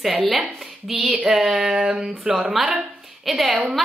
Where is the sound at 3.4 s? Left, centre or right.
Right.